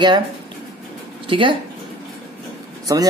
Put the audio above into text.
गया है, ठीक है, समझ।